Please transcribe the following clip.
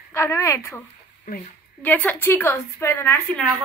Ábreme esto. Venga. Yo esto, chicos, perdonad si no lo hago.